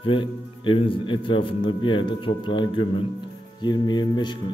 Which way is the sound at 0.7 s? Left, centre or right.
Left.